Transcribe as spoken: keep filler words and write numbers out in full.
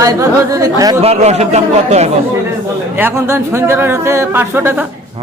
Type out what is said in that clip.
একবার রসের দাম কত এখন? এখন ধরেন সন্ধ্যের হচ্ছে পাঁচশো টাকা।